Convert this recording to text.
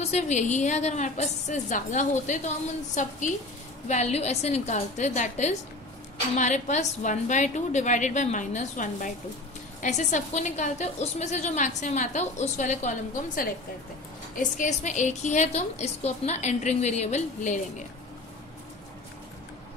तो सिर्फ यही है, अगर हमारे पास इससे ज़्यादा होते तो हम उन सब की वैल्यू ऐसे निकालते, that is हमारे पास 1/2 divided by -1/2, ऐसे सबको निकालते हैं, उसमें से जो मैक्सिमम आता है उस वाले कॉलम को हम सेलेक्ट करते हैं। इस केस में एक ही है तो हम इसको अपना एंटरिंग वेरिएबल ले लेंगे।